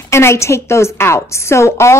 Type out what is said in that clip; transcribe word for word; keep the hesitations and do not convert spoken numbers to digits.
And I take those out. So all